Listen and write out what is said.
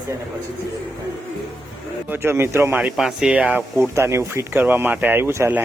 અને પછી જઈએ દુકાને. તો જો મિત્રો, મારી પાસે આ કુર્તાને એવું ફિટ કરવા માટે આવ્યું છે, એટલે.